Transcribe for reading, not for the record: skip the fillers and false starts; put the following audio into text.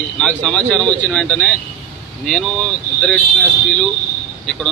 నాకు సమాచారం వచ్చిన వెంటనే నేను ఇద్దరు అడిషనల్ ఎస్పీలు ఇక్కడ.